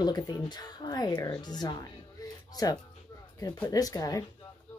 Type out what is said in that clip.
Look at the entire design. So I'm going to put this guy.